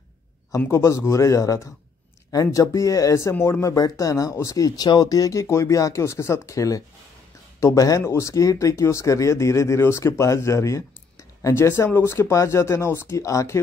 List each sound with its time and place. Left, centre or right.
0.7 s speech: left
3.6 s speech: left